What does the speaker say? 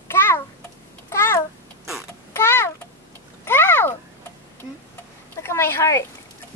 Cow. Cow. Cow. Cow. Look at my heart.